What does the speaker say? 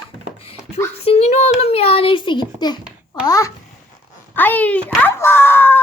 Çok sinir oldum ya. Neyse gitti. Ah. Ay Allah.